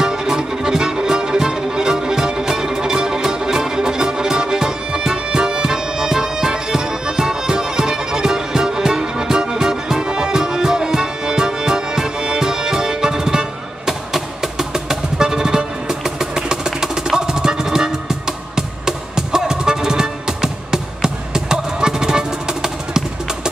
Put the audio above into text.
(no speech)